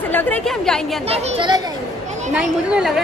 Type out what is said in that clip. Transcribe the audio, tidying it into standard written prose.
लग रहा है कि हम जाएंगे अंदर? चले जाएंगे। नहीं, मुझे नहीं लग रहा।